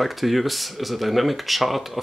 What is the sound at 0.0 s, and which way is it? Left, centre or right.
Speech, centre.